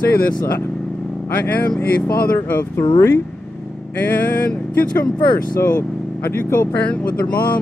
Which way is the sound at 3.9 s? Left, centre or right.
Left.